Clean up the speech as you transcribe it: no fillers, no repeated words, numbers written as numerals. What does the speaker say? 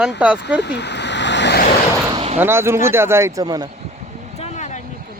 तास करती आणि अजून उद्या जायचं म्हणा. जाणार आहे मी पण.